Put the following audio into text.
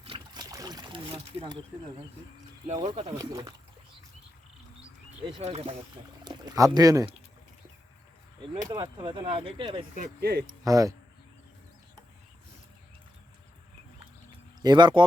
না, ওর কথা করছিল, এই সময় কথা করছে। হাত ধুয়ে নে। এমনি তো মাথা ব্যথা না আগে কে বেঁচে থাককে। হ্যাঁ, এবার।